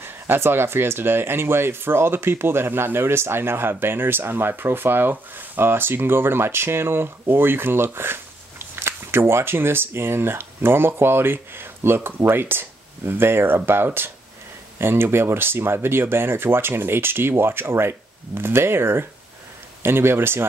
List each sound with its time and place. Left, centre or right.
0.0 s speech: right